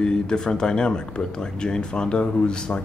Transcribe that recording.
Different dynamic, but like Jane Fonda, who's like